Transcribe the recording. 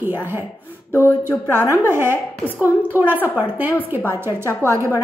किया है। तो जो प्रारंभ है उसको हम थोड़ा सा पढ़ते हैं, उसके बाद चर्चा को आगे बढ़ाएं।